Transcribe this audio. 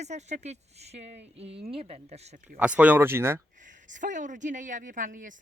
Zaszczepić się i nie będę szczepiła. A swoją rodzinę? Swoją rodzinę, ja wie pan, jest.